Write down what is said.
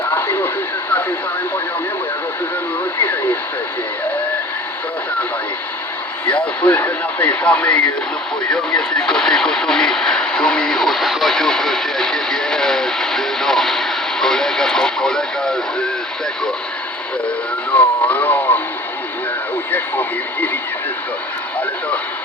A ty go słyszysz na tym samym poziomie, bo ja go słyszę dużo ciszej niż wcześniej. Proszę, Antoni. Ja słyszę na tej samej no, poziomie, tylko tu mi uskoczył, proszę ja ciebie, no, kolega z tego, no, uciekło mi, nie widzi wszystko, ale to.